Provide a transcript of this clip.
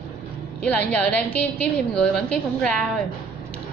Chỉ là giờ đang kiếm thêm người vẫn kiếm không ra thôi.